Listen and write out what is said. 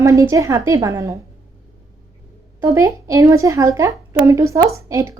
আমার নিজের হাতেই বানানো। তবে এর মাঝে হালকা tomato sauce add.